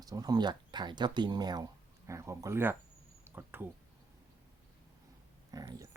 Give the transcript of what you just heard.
สมมติผมอยากถ่ายเจ้าตีนแมวผมก็เลือก กดถูก